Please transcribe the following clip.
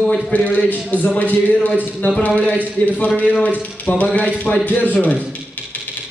Привлечь, замотивировать, направлять, информировать, помогать, поддерживать.